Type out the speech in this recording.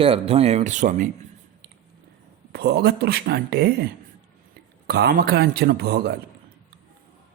అర్థం ఏమిటి స్వామి? భోగతృష్ణ అంటే కామకాంచన భోగాలు.